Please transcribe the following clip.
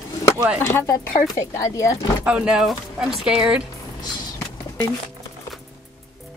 What? I have a perfect idea. Oh no, I'm scared.